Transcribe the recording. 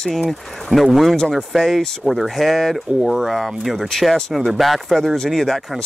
No wounds on their face or their head or you know, their chest, none of their back feathers, any of that kind of